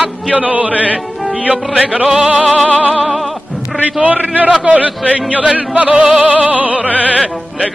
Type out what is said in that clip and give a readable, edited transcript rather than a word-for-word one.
Di onore io pregherò, ritornerò col segno del valore. Le